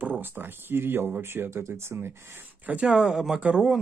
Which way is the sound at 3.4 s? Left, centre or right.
Right.